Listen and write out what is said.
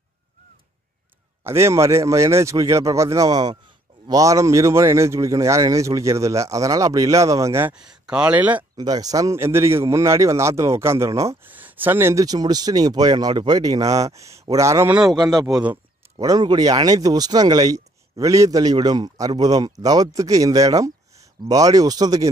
அதே மாதிரி நம்ம எண்ணெய் தேய்ச்சி குளிக்கிறப்ப பார்த்தீங்கன்னா வாரம் இருமுறை எண்ணெய் தேய்ச்சி குளிக்கணும். யாரும் எண்ணெய் தேய்ச்சி குளிக்கிறது இல்லை. அதனால் அப்படி இல்லாதவங்க காலையில் இந்த சன் எந்திரிக்கிறதுக்கு முன்னாடி வந்து ஆற்றுல உட்காந்துடணும். சன் எந்திரிச்சு முடிச்சுட்டு நீங்கள் போயிடணும். அப்படி போயிட்டீங்கன்னா ஒரு அரை மணி நேரம் உட்காந்தா போதும், உடம்புக்கூடிய அனைத்து உஷ்ணங்களை வெளியே தள்ளிவிடும். அற்புதம். தவத்துக்கு இந்த இடம், பாடி உஷ்ணத்துக்கு.